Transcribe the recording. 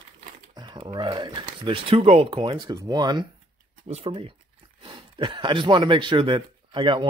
All right. So there's two gold coins because one was for me. I just wanted to make sure that I got one.